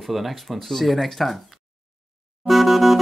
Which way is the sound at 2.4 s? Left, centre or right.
Centre.